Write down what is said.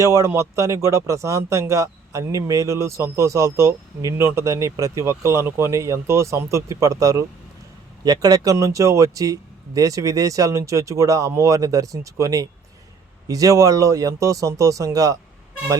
విజయవాడ మొత్తానికి కూడా ప్రశాంతంగా అన్ని మేలులు సంతోషాలతో నిండి ఉంటుందని ప్రతి ఒక్కళ్ళు అనుకొని ఎంతో సంతృప్తి పడతారు. ఎక్కడెక్కడి నుంచో వచ్చి దేశ విదేశాల నుంచి వచ్చి కూడా అమ్మవారిని దర్శించుకొని విజయవాడలో ఎంతో సంతోషంగా. మళ్ళీ.